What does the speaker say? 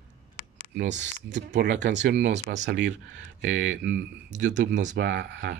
Por la canción nos va a salir, YouTube nos va a